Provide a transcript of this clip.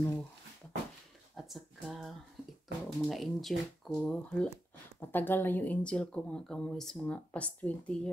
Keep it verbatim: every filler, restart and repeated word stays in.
At saka ito, mga angel ko. Matagal na yung angel ko, mga kamoys, mga past twenty years.